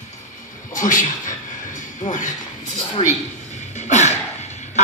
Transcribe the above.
Push up. Come on. This is 3.